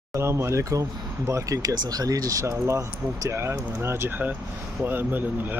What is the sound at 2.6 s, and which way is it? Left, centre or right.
Speech, right.